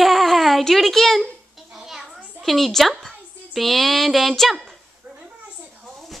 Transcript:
Yeah, do it again. Can you jump? Bend and jump.